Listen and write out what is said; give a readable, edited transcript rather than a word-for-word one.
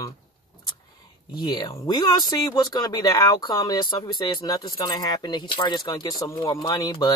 Yeah, we gonna see what's gonna be the outcome of this. Some people say nothing's gonna happen, that he's probably just gonna get some more money, but